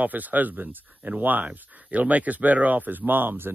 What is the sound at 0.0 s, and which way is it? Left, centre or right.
Speech, right.